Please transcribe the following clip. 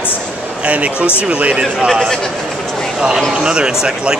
And a closely related another insect like